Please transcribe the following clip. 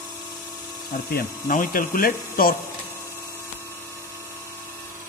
RPM. Now we calculate torque.